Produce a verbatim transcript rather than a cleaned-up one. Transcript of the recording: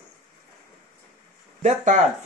Detalhe.